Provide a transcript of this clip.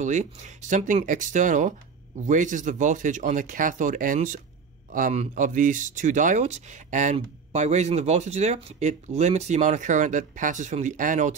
Something external raises the voltage on the cathode ends of these two diodes, and by raising the voltage there, it limits the amount of current that passes from the anode.